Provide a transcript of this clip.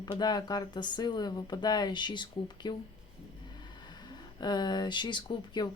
Випадає карта сили, випадає 6 кубків. 6 кубків.